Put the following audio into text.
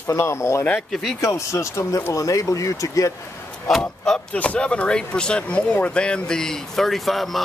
Phenomenal. An active ecosystem that will enable you to get up to 7 or 8% more than the 35 mile.